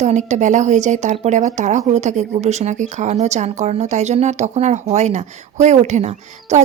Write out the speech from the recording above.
অনেকটা বেলা হয়ে যায়, তারপরে আবার তাড়াহুড়ো থাকে গুবলু সোনাকে খাওয়ানো, চান করানো, তাই জন্য আর তখন আর হয় না, হয়ে ওঠে না। তো।